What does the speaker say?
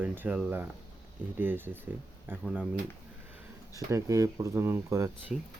ইনশাল্লাহ হিটে এসেছে। এখন আমি সেটাকে প্রজনন করাচ্ছি।